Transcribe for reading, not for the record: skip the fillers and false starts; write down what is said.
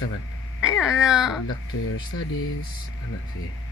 I don't know. Good luck to your studies. Ano si?